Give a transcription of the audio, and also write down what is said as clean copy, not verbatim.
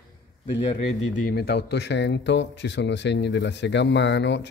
Degli arredi di metà Ottocento, ci sono segni della sega a mano.